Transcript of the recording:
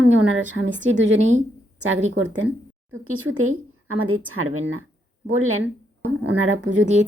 ওনারা স্বামী স্ত্রী দুজনেই চাকরি করতেন, তো কিছুতেই আমাদের ছাড়বেন না। বললেন ওনারা পুজো দিয়ে।